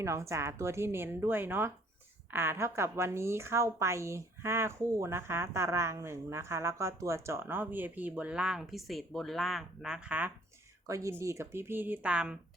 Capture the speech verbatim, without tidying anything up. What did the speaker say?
พี่น้องจ๋าตัวที่เน้นด้วยเนาะ อ่าเท่ากับวันนี้เข้าไป ห้า คู่นะคะ ตารางหนึ่งนะคะ แล้วก็ตัวเจาะเนาะ วี ไอ พี บนล่างพิเศษบนล่างนะคะ ก็ยินดีกับพี่ๆที่ตาม